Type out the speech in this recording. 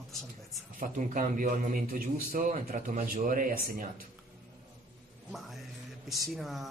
Salvezza. Ha fatto un cambio al momento giusto, è entrato Maggiore e ha segnato. Ma Pessina.